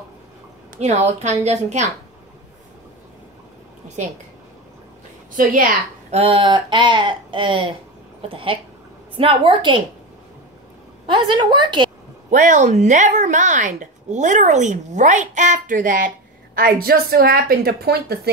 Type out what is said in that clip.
You know, it kind of doesn't count. I think. So yeah, what the heck? It's not working! Why isn't it working? Well, never mind. Literally right after that, I just so happened to point the thing.